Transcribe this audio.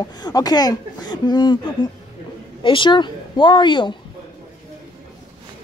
Okay. Asher, where are you?